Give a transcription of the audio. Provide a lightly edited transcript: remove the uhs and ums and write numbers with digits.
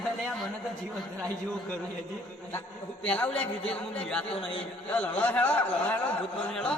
અલે આ મને તો જીવ ધરાઈ જેવું કરું હજી. હું પેલા ઉલ્યા કીધું કે હું બીવાતો નહીં. લડો હેડો, લડો હેડો, ભૂત બનો હેડો.